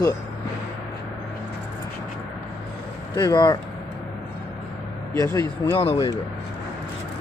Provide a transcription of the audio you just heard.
这边也是同样的位置。